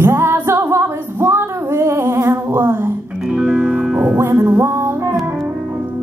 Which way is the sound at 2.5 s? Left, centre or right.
Right.